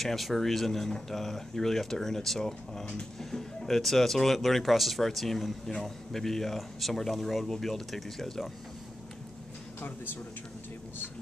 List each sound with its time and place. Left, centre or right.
0.0 s speech: centre
9.8 s speech: left